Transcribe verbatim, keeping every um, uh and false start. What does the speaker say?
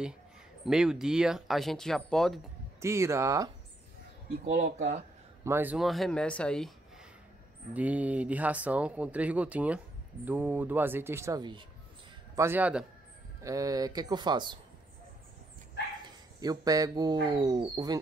Meio-dia a gente já pode tirar e colocar mais uma remessa aí de, de ração com três gotinhas do, do azeite extra virgem. Rapaziada, é, o que é que eu faço? Eu pego o,